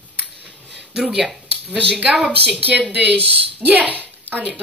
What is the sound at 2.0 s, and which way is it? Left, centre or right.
Speech, right.